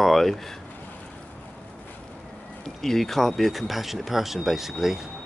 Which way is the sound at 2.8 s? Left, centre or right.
Centre.